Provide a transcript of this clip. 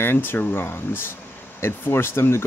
Wrongs. It forced them to go.